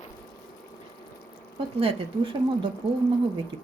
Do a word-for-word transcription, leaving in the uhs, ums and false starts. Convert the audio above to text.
Котлети тушимо до повного википіння.